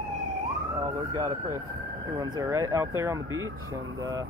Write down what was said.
Oh, Lord God, I pray everyone's all right out there on the beach, and